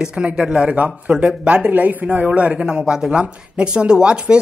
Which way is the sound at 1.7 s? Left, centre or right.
Right.